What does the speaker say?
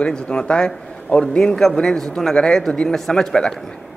बुनियादी सुतून होता है और दीन का बुनियादी सुतून अगर है तो दीन में समझ पैदा करना है।